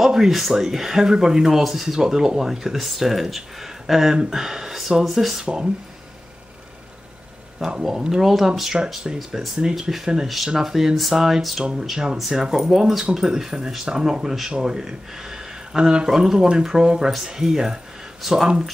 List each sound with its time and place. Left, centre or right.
0.0 s a sound: centre
0.4 s speech: centre
5.4 s speech: right
7.8 s speech: centre
8.7 s speech: right
9.8 s speech: centre
18.2 s speech: centre